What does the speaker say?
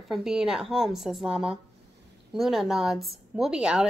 From being at home, says Llama. Luna nods. We'll be out.